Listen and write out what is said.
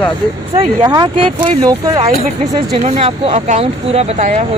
Sir, यहाँ के कोई लोकल आई विटनेसेस जिन्होंने आपको अकाउंट पूरा बताया हो?